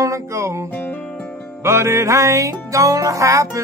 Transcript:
Go, but it ain't gonna happen.